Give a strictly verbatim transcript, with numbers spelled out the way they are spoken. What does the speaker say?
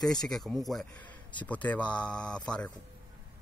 Stessi che comunque si poteva fare.